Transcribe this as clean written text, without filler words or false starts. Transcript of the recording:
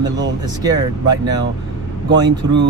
I'm a little scared right now going through.